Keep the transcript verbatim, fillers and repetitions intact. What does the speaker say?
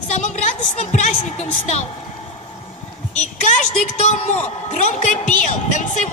Самым радостным праздником стал. И каждый, кто мог, громко пел, танцевал.